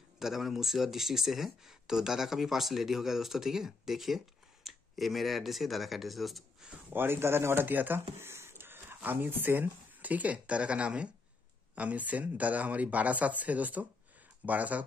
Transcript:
दादा हमारे मुर्शिदाबाद डिस्ट्रिक्ट से है। तो दादा का भी पार्सल रेडी हो गया दोस्तों, ठीक है। देखिए ये मेरा एड्रेस है, दादा का एड्रेस है दोस्तों। और एक दादा ने ऑर्डर दिया था अमित सेन, ठीक है, दादा का नाम है अमित सेन। दादा हमारी बारासात से है दोस्तों, बारासात।